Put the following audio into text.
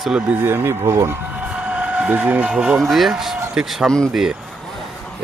ছিল বিজিএমই ভবন। বিজিএমই ভবন দিয়ে ঠিক সামনে দিয়ে।